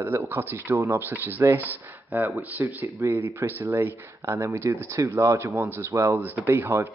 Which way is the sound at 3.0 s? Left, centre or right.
Right.